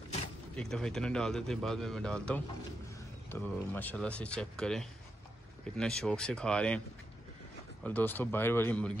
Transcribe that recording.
एक दफ़ा इतना डाल देते हैं, बाद में मैं डालता हूँ। तो माशाल्लाह से चेक करें कितने शौक़ से खा रहे हैं। और दोस्तों बाहर वाली मुर्गी।